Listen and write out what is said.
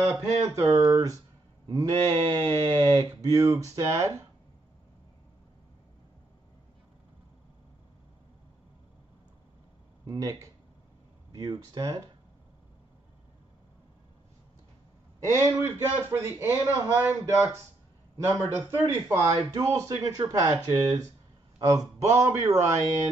Panthers, Nick Bjugstad. Nick Bjugstad. And we've got for the Anaheim Ducks, number to 35, dual signature patches of Bobby Ryan.